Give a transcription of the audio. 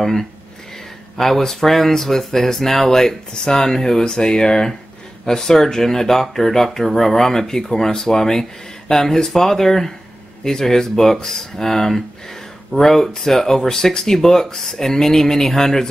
I was friends with his now late son, who was a surgeon, a doctor, Dr. Rama P. Coomaraswamy. His father, these are his books, wrote over 60 books and many, many hundreds